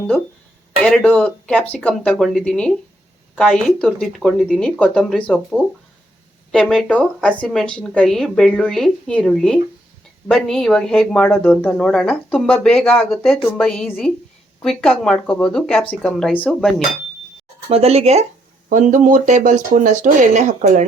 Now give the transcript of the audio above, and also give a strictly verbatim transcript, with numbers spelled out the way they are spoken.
ಒಂದು ಎರಡು ಕ್ಯಾಪ್ಸಿಕಮ್ ತಗೊಂಡಿದ್ದೀನಿ, ಕಾಯಿ ತುರಿದಿಟ್ಕೊಂಡಿದ್ದೀನಿ, ಕೊತ್ತಂಬರಿ ಸೊಪ್ಪು, ಟೊಮೆಟೊ, ಹಸಿಮೆಣಸಿನ್ಕಾಯಿ, ಬೆಳ್ಳುಳ್ಳಿ, ಈರುಳ್ಳಿ. ಬನ್ನಿ, ಇವಾಗ ಹೇಗೆ ಮಾಡೋದು ಅಂತ ನೋಡೋಣ. ತುಂಬ ಬೇಗ ಆಗುತ್ತೆ, ತುಂಬ ಈಸಿ, ಕ್ವಿಕ್ಕಾಗಿ ಮಾಡ್ಕೋಬೋದು ಕ್ಯಾಪ್ಸಿಕಮ್ ರೈಸು. ಬನ್ನಿ, ಮೊದಲಿಗೆ ಒಂದು ಮೂರು ಟೇಬಲ್ ಸ್ಪೂನಷ್ಟು ಎಣ್ಣೆ ಹಾಕ್ಕೊಳ್ಳೋಣ.